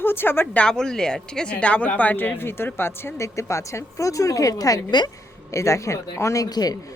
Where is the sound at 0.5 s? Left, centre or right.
Centre; by 2.9 s left.